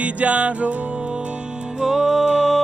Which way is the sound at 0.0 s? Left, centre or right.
Right.